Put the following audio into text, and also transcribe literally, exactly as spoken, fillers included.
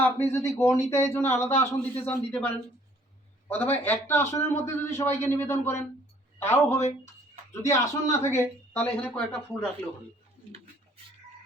আপনি যদি গৌরনিতাইয়ের জন্য আলাদা আসন দিতে চান দিতে পারেন, অথবা একটা আসনের মধ্যে যদি সবাইকে নিবেদন করেন তাও হবে। যদি আসন না থাকে তাহলে এখানে কয়েকটা ফুল রাখলেও হবে।